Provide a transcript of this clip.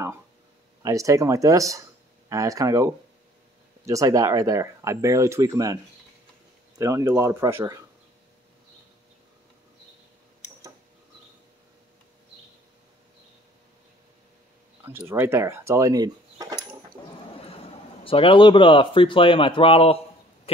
I just take them like this, and I just kind of go just like that right there. I barely tweak them in. They don't need a lot of pressure. Just right there. That's all I need. So I got a little bit of free play in my throttle.